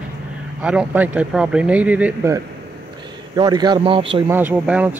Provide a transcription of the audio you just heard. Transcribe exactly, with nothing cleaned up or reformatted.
I don't think they probably needed it, but you already got them off, so you might as well balance.